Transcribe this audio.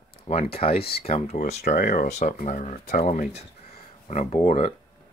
One case come to Australia or something, they were telling me when I bought it.